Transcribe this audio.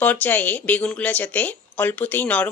পর্যায়ে বেগুনগুলো যাতে অল্পতেই নরম।